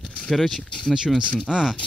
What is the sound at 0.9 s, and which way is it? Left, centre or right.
Speech, centre.